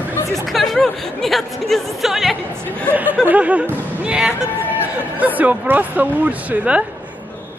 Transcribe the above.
Не скажу, нет, не заставляйте. Нет. Все, просто лучший, да?